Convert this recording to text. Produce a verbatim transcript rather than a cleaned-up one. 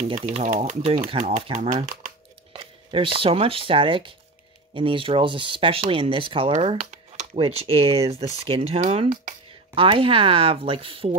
Can get these all. I'm doing it kind of off camera. There's so much static in these drills, especially in this color, which is the skin tone. I have like four.